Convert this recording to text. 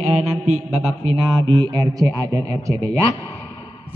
Nanti babak final di RCA dan RCB ya.